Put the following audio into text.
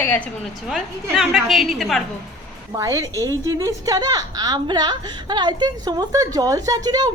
গেছে মনে হচ্ছে, বল না, আমরা খেয়ে নিতে পারবো। মায়ের এই জিনিসটা না আমরা আর I think সমস্ত জলসাচিরাও।